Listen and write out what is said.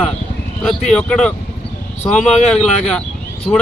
ప్రతి ఒక్కడు సోమా గారి లాగా.